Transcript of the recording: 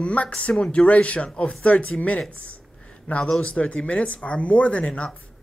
Maximum duration of 30 minutes. Now those 30 minutes are more than enough.